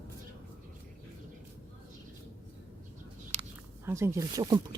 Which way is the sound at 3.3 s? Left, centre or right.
Right.